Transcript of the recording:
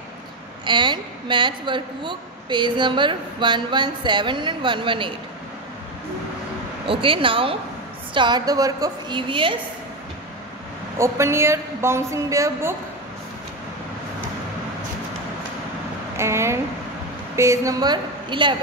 And math workbook page number 117 and 118. Okay, now start the work of EVS. Open your Bouncing Bear book and page number 11.